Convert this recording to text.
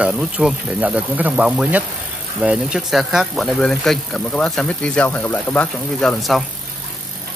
Ở nút chuông để nhận được những cái thông báo mới nhất về những chiếc xe khác bọn em đưa lên kênh. Cảm ơn các bác xem hết video, hẹn gặp lại các bác trong những video lần sau.